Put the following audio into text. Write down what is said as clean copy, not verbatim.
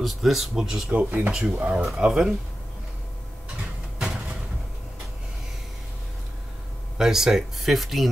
This will just go into our oven. I say 15